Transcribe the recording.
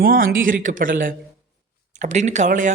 அங்கீகரிக்கப்படலை அப்படின்னு கவலையாக.